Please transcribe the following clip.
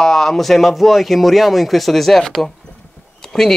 A Mosè: ma vuoi che moriamo in questo deserto? Quindi